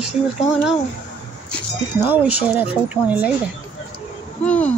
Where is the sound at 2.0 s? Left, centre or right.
Centre.